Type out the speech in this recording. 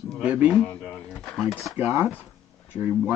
Bibby, Mike Scott, Jerry White.